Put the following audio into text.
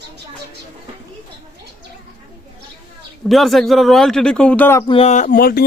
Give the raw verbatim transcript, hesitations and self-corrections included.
Viewers, একজোড়া royal teddy কবুতর আপনারা মল্টিং।